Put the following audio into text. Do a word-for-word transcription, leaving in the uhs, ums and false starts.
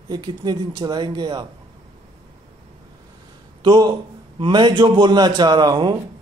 ये कितने दिन चलाएंगे आप? तो मैं जो बोलना चाह रहा हूं।